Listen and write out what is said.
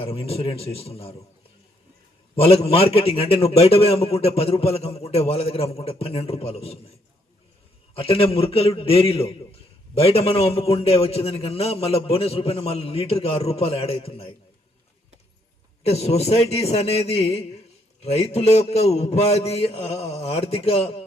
Insurance ఇస్తున్నారు. వాళ్ళకి marketing అంటే నువ్వు బయట పోయి అమ్ముకుంటే 10 రూపాయలకు అమ్ముకుంటే వాళ్ళ దగ్గర అమ్ముకుంటే 12 రూపాయలు వస్తున్నాయి. అట్లనే మురకలు డైరీలో బయట మనం అమ్ముకుంటే వచ్చేదానికన్నా మళ్ళీ బోనస్ రూపాయలు మళ్ళీ లీటర్కి 6 రూపాయలు యాడ్ అవుతున్నాయి. అంటే సొసైటీస్ అనేది రైతుల యొక్క ఉపాధి, ఆర్థిక.